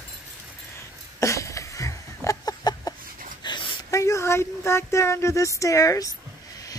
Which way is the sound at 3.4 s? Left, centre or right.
Left.